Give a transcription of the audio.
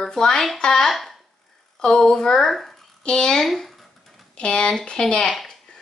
Line up, over, in, and connect.